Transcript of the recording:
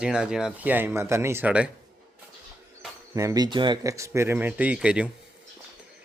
ઝીણા ઝીણા થયા એમાં તો નહીં સડે. ને બીજું એક એક્સપેરિમેન્ટ એ કર્યું.